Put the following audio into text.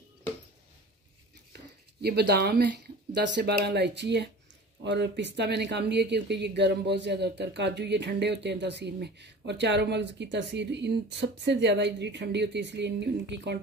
ये बादाम है, 10 से 12 इलायची है और पिस्ता मैंने कम लिया क्योंकि ये गर्म बहुत ज़्यादा होता है। काजू ये ठंडे होते हैं तासीर में, और चारों मगज़ की तासीर इन सबसे ज़्यादा इतनी ठंडी होती है, इसलिए इनकी।